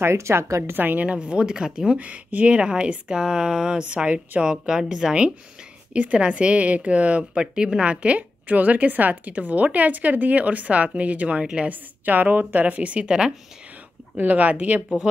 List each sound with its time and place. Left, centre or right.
0.0 s a woman's voice: right
0.7 s a woman's voice: right
1.0 s speech: right
2.0 s a woman's voice: right
3.9 s a woman's voice: right
4.5 s a woman's voice: centre
11.7 s a woman's voice: right; by 13.3 s centre
14.1 s a woman's voice: right